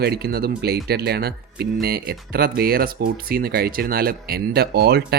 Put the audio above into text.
കഴിക്കുന്നതും പ്ലേറ്റഡിലാണ്. പിന്നെ എത്ര വേറെ സ്പോട്സിൽ നിന്ന് കഴിച്ചിരുന്നാലും എന്റെ ഓൾ ടൈം.